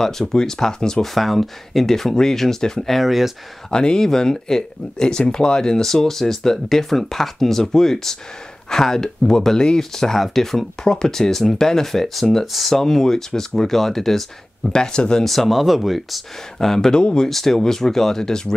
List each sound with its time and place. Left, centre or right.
0.0 s speech: centre
1.0 s speech: centre
3.0 s speech: centre
3.7 s speech: centre
14.7 s speech: centre
15.2 s speech: centre
16.5 s speech: centre
17.3 s speech: centre